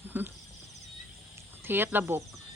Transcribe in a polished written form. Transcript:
เทสระบบ